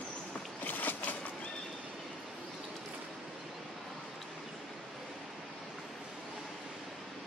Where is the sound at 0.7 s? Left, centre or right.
Left.